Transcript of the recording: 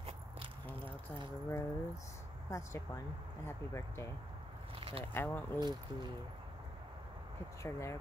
And I also have a rose, plastic one, a happy birthday. But I won't leave the picture there.